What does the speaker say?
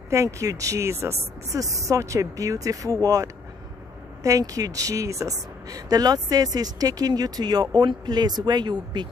Thank you, Jesus. This is such a beautiful word. Thank you, Jesus. The Lord says He's taking you to your own place where you will be.